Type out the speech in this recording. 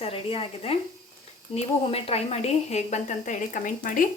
Ready ಆಗಿದೆ. ನೀವು ಒಮ್ಮೆ ಟ್ರೈ ಮಾಡಿ, ಹೇಗೆ ಬಂತಂತ ಹೇಳಿ ಕಮೆಂಟ್ ಮಾಡಿ.